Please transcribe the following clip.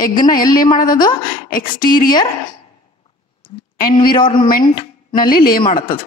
ಎಗ್ನ ಎಲ್ಲಿ ಮಾಡೋದದು? Exterior environment ನಲ್ಲಿ ಲೇ ಮಾಡತ್ತದು.